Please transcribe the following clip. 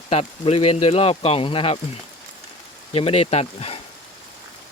ตัดบริเวณโดยรอบกล่องนะครับ ยังไม่ได้ตัด